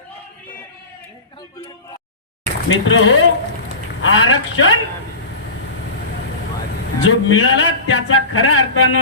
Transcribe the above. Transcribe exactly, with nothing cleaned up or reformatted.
मित्र हो, आरक्षण जो मिळाला त्याचा खऱ्या अर्थानं.